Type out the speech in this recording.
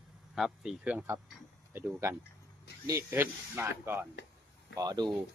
ครับสี่เครื่องครับ ไปดูกัน นี่เฮ้ยมาก่อน ขอดู